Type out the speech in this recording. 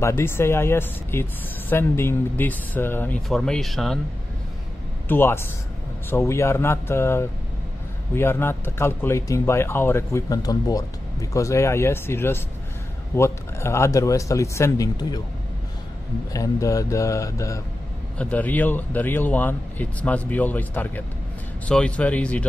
But this AIS, it's sending this information to us, so we are not calculating by our equipment on board, because AIS is just what other vessel is sending to you, and the real one, it must be always target. So it's very easy.